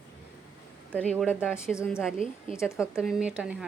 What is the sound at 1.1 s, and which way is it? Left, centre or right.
Speech, centre.